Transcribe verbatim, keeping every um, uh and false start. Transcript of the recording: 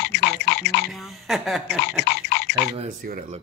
Is that what's happening right now? I just want to see what it looks